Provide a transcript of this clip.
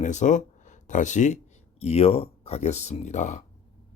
에서 다시 이어가겠습니다.